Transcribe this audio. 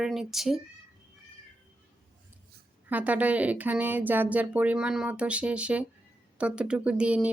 নিচ্ছি। হাতাটা এখানে যার যার পরিমাণ মতো সে সে ততটুকু দিয়ে।